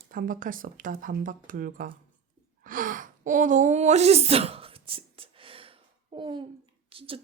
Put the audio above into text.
반박할 수 없다. 반박 불가. 어, 너무 멋있어. 진짜. 어, 진짜.